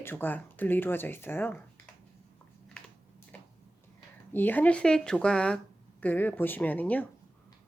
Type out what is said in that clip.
조각들로 이루어져 있어요. 이 하늘색 조각을 보시면은요.